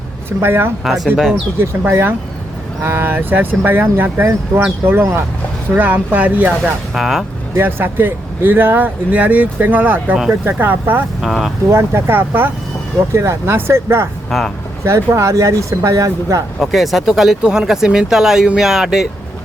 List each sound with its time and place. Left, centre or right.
0.3 s speech: right
0.9 s speech: centre
1.9 s speech: right
6.9 s speech: centre
7.5 s speech: right
11.2 s speech: centre
11.7 s speech: right
14.3 s speech: centre
14.8 s speech: right
16.6 s speech: centre